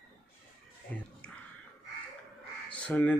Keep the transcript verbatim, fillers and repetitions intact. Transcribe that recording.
Sunil.